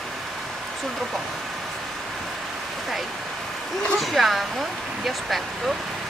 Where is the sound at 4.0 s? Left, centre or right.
Centre.